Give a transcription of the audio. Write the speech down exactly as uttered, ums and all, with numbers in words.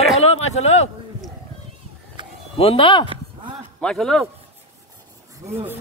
হলো মাছ হলো বন্ধা, মাছ হলো।